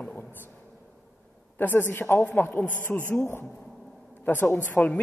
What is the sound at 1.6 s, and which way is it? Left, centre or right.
A man's voice, left.